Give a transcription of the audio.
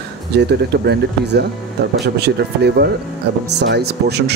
যেহেতু এটা একটা ব্র্যান্ডেড পিৎজা, তার পাশাপাশি এটার ফ্লেভার এবং সাইজ, পোর্শন।